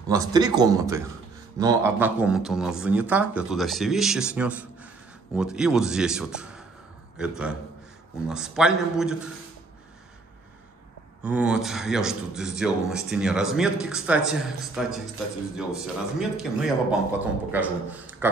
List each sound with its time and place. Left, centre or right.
0.1 s a man's voice: centre
11.2 s speech: centre